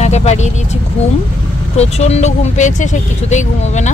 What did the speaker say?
তাকে পাড়িয়ে দিয়েছি ঘুম, প্রচণ্ড ঘুম পেয়েছে, সে কিছুতেই ঘুমোবে না।